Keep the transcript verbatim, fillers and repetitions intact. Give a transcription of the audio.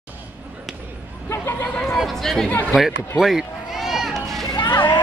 So play it to plate.